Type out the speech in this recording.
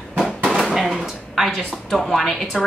And I just don't want it. It's already